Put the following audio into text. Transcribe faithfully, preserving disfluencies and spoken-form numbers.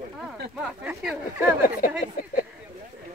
Ah, well, thank you. That's nice.